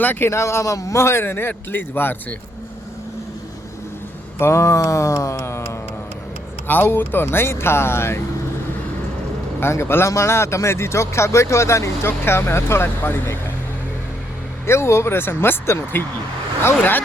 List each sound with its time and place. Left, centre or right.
0.0 s speech: left
0.3 s speech: left
4.4 s a sound: left
6.7 s speech: left
9.6 s speech: left
14.7 s speech: left